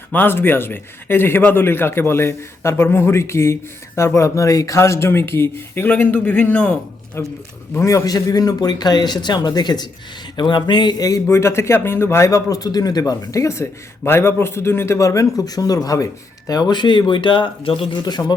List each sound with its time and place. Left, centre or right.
0.1 s a man's voice: left
7.2 s a man's voice: left
10.3 s speech: left
11.3 s speech: left